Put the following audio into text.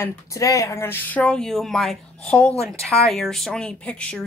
And today I'm going to show you my whole entire Sony Pictures.